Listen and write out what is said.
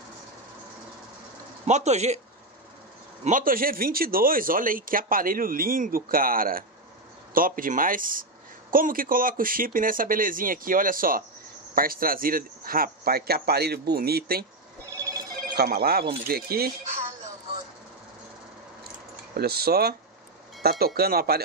Moto G 22, olha aí que aparelho lindo, cara. Top demais. Como que coloca o chip nessa belezinha aqui, olha só. Parte traseira, rapaz, que aparelho bonito, hein? Calma lá, vamos ver aqui. Olha só. Tá tocando o aparelho.